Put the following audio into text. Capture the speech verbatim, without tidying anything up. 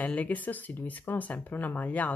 Che sostituiscono sempre una maglia alta.